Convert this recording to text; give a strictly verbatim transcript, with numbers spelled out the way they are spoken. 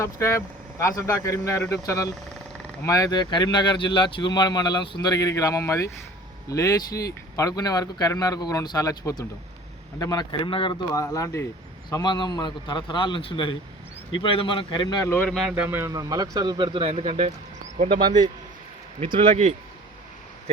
Subscribe Cars Adda Karimnagar YouTube channel. మాదైతే కరీంనగర్ జిల్లా చిగురుమామిడి మండలం సుందరగిరి గ్రామం మాది. లేచి పడుకునే వరకు కరీంనగర్కు ఒక రెండు సార్లు వచ్చిపోతుంటాం. అంటే మన కరీంనగర్తో అలాంటి సంబంధం మనకు తరతరాల నుంచి ఉన్నది. ఇప్పుడైతే మనం కరీంనగర్ lower man dam అయి ఉన్నాం. మరొకసారి చూపెడుతున్నాం, ఎందుకంటే కొంతమంది మిత్రులకి.